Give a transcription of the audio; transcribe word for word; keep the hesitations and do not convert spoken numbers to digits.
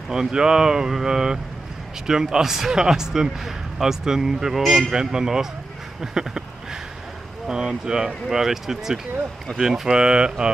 Und ja, äh, stürmt aus, aus, den, aus dem Büro und rennt man nach. Und ja, war recht witzig. Auf jeden Fall. Äh,